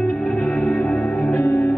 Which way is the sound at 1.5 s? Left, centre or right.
Left.